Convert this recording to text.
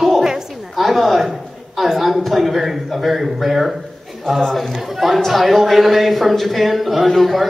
Cool. Okay, I've seen that. I'm playing a very rare untitled anime from Japan, unknown part.